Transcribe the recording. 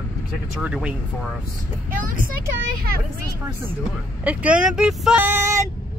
The tickets are already waiting for us. It looks like I have What is this person doing? It's gonna be fun!